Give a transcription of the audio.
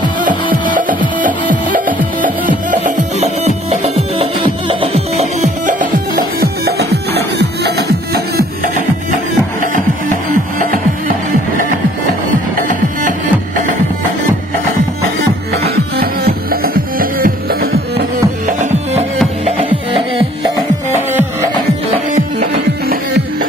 (no speech)